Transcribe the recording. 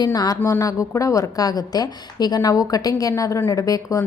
ಹಾರ್ಮೋನಾಗೂ ಕೂಡ ವರ್ಕ್ ಆಗುತ್ತೆ. ಈಗ ನಾವು ಕಟಿಂಗ್ ಏನಾದರೂ ನೆಡಬೇಕು.